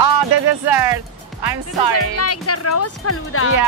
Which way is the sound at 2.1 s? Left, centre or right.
Left.